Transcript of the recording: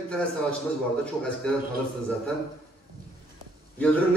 Bir tane sanatçımız vardı. Çok eskilerden tanırsınız zaten. Yıldırım.